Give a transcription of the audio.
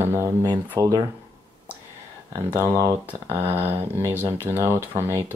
On the main folder and download Meizu M2 Note from A to